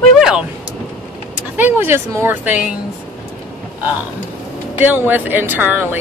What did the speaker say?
We will. I think it was just more things dealing with internally.